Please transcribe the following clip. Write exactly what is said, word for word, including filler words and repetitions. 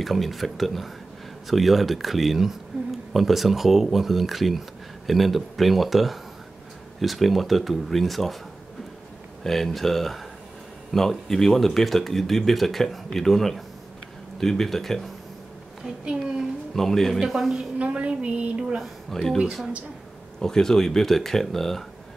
Become infected. Uh. So you all have to clean. Mm-hmm. One person hold, one person clean. And then the plain water, use plain water to rinse off. And uh, now, if you want to bathe the, do you bathe the cat? You don't, right? Do you bathe the cat? I think Normally, I mean. The condi- normally we do lah. Two Oh, you do. weeks once. Ah. Okay, so you bathe the cat. Uh,